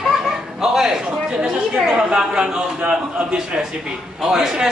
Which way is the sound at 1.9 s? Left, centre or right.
Centre.